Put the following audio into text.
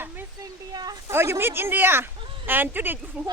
Miss India. Oh, you meet India and Judith.